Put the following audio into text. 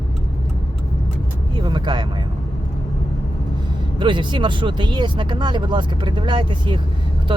І вимикаємо його. Друзі, всі маршрути є на каналі, будь ласка, передивляйтесь їх. Хто